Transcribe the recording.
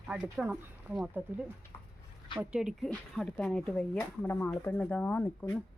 അടുക്കണം. അപ്പോൾ മൊത്തത്തിൽ ഒറ്റയടിക്ക് അടുക്കാനായിട്ട് വയ്യ. നമ്മുടെ മാളപ്പെണ്ണ് ഇതാ നിൽക്കുന്നു.